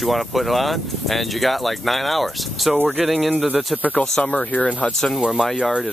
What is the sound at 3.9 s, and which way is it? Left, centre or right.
Speech, left.